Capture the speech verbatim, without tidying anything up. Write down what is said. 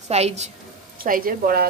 Size সাইজের বড়া।